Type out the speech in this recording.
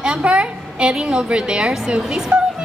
Amber heading over there, so please follow me.